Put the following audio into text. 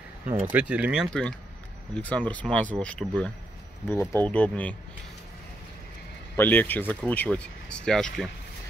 Ну, вот эти элементы Александр смазывал, чтобы было поудобнее, полегче закручивать стяжки.